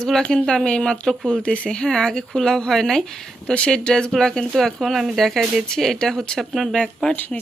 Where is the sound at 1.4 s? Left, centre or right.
Left.